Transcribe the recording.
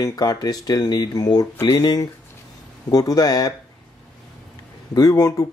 Cartridge still need more cleaning. Go to the app. Do you want to